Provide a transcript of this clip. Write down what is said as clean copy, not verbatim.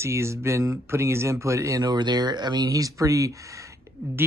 He's been putting his input in over there. I mean, he's pretty